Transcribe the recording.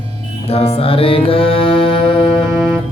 ध सा रे ग.